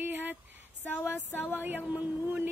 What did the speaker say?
Lihat sawah-sawah yang menguning.